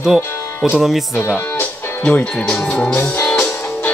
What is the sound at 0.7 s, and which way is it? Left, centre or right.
Speech, centre.